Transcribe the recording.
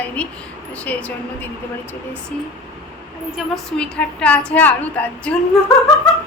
যাইনি, তো সেই জন্য দিদিদের বাড়ি চলে এসেছি। আর এই যে আমার সুইট হার্টটা আছে আরও, তার জন্য।